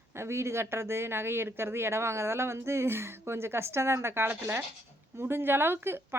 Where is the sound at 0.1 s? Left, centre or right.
Right.